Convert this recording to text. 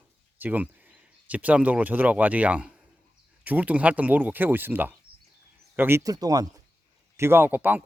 지금 집사람도 그렇고 저들하고 아주 그냥 죽을 둥 살 둥 모르고 캐고 있습니다. 그리고 이틀 동안 비가 오고 빵.